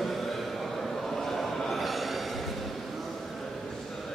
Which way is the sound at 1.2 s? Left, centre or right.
Centre.